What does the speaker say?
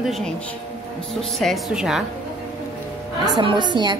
Gente, um sucesso já. Essa mocinha.